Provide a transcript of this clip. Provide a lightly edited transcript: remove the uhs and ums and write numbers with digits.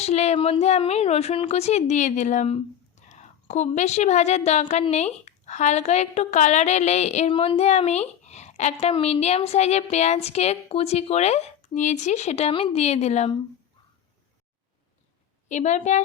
আসলে এর মধ্যে আমি রসুন কুচি দিয়ে দিলাম। খুব বেশি ভাজার দরকার নেই, হালকা একটু কালার এলেই এর মধ্যে আমি একটা মিডিয়াম সাইজের পেঁয়াজকে কুচি করে নিয়েছি, সেটা আমি দিয়ে দিলাম। এবার পেঁয়াজ।